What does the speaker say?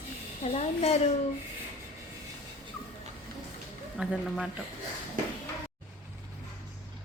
ఎలా ఉన్నారు? అదన్నమాట.